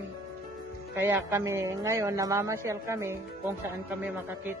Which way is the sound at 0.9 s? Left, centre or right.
Centre.